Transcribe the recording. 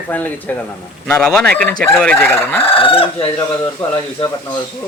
ఫైనల్గా ఇచ్చేయగలను అన్న. నా రవాణా ఎక్కడి నుంచి ఎక్కడి వరకు చేయగలరన్నా? నెల్లూరు నుంచి హైదరాబాద్ వరకు, అలాగే విశాఖపట్నం వరకు.